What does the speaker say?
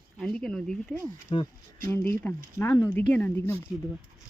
అందుకే నువ్వు దిగితే నేను దిగుతాను. నువ్వు దిగే, నన్ను దిగినప్పుడు తీద్దువా.